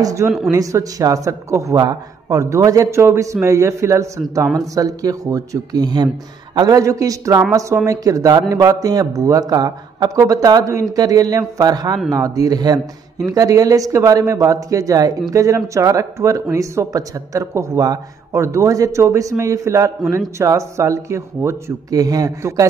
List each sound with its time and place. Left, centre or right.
0.0 s speech: right
1.8 s speech: right
4.6 s a man's voice: right
6.8 s speech: right
12.1 s speech: right
21.9 s speech: right